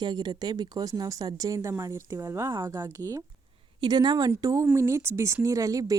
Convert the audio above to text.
ಆಗಿರುತ್ತೆ, because ನಾವು ಸಜ್ಜೆಯಿಂದ ಮಾಡಿರ್ತೀವಲ್ವ, ಹಾಗಾಗಿ. ಇದನ್ನು ಒಂದು 2 ಮಿನಿಟ್ಸ್ ಬಿಸಿನೀರಲ್ಲಿ.